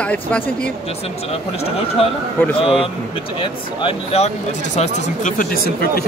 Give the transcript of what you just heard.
Als was sind die? Das sind Polystyrolteile. Polystyrol. Mit Ätz-Einlagen. Also das heißt, das sind Griffe, die sind wirklich